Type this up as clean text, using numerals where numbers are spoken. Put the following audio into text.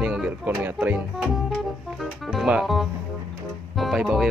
Og aircon nga train. Ugma mapahibaw.